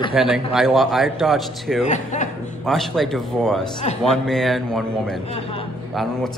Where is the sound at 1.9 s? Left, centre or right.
Centre.